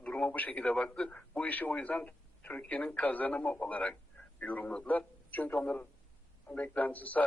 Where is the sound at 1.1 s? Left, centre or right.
Left.